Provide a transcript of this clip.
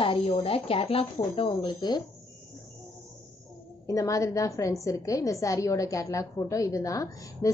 சாரியோட catalogue photo உங்களுக்கு இந்த மாதிரி தான் ஃப்ரெண்ட்ஸ் இருக்குது. இந்த சாரியோட கேட்லாக் ஃபோட்டோ இதுதான். இந்த